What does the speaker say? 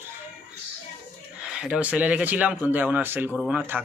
এটাও সেলে রেখেছিলাম, কিন্তু এখন আর সেল করবো না, থাক।